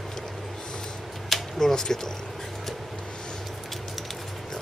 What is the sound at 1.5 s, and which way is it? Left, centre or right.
Speech, left.